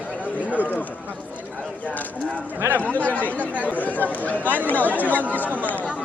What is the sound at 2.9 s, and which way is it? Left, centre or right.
Speech, left.